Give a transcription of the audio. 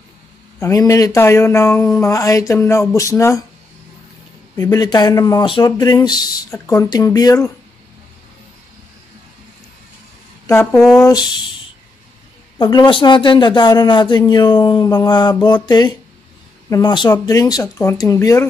Namimili tayo ng mga item na ubos na. Bibili tayo ng mga soft drinks at konting beer. Tapos, pagluwas natin, dadaanan natin yung mga bote ng mga soft drinks at konting beer.